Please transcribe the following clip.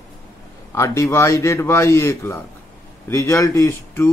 R divided by 1 lakh. Result is 2.